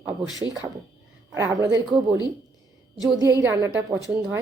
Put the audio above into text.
অবশ্যই খাবো। আর আপনাদেরকেও বলি, যদি এই রান্নাটা পছন্দ হয়।